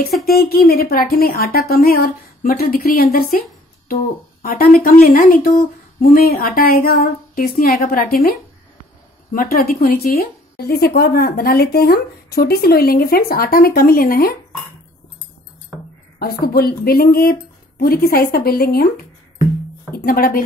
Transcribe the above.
देख सकते हैं कि मेरे पराठे में आटा कम है और मटर दिख रही है अंदर से, तो आटा में कम लेना, नहीं तो मुंह में आटा आएगा और टेस्ट नहीं आएगा पराठे में। मटर अधिक होनी चाहिए। जल्दी से एक और बना लेते हैं हम। छोटी सी लोई लेंगे फ्रेंड्स, आटा में कम ही लेना है। और इसको बेलेंगे, पूरी की साइज का बेल लेंगे हम, इतना बड़ा बेल।